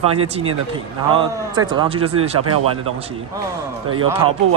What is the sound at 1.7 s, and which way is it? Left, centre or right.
Speech, centre.